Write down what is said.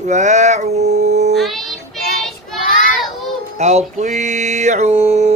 ওয়া উ। আতিউ।